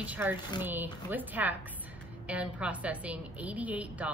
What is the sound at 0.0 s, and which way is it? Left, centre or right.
A woman's voice, centre.